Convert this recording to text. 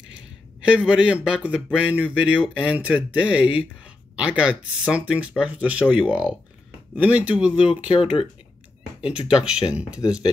Hey everybody, I'm back with a brand new video, and today I got something special to show you all. Let me do a little character introduction to this video.